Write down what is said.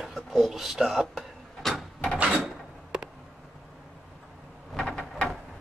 The pull to stop.